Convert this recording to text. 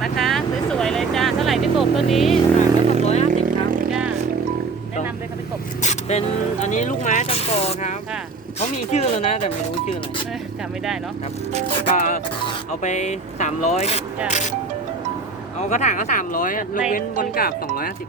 นะคะสวยๆเลยจ้าเท่าไหร่พี่กบต้นนี้ 250ครับ จ้าแนะนำเลยค่ะพี่กบ เป็นอันนี้ลูกไม้จำปอครับ ค่ะ เขามีชื่อแล้วนะแต่ไม่รู้ชื่ออะไร เอ้ยจำไม่ได้เนาะ ครับก็เอาไป300ครับ จ้า เอากระถางก็300ยกเว้นบนกาบ250